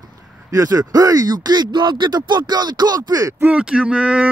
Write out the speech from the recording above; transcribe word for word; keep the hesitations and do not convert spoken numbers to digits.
Yes, sir. Hey, you geek dog, get the fuck out of the cockpit. Fuck you, man.